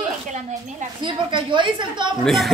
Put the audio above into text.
Que la Noemí es la Sí, porque yo hice el todo.